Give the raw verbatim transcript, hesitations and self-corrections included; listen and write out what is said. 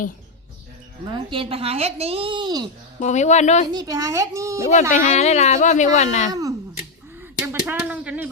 เมืองเจนไปหาเฮ็ดนี่ บอกไม่อ้วนด้วย นี่ไปหาเฮ็ดนี่ ไม่อ้วนไปหาได้หลายบ่ไม่อ้วนนะ ยังไปช้าน้องจะนี่